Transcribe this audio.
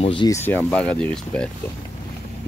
Famosissima barra di rispetto.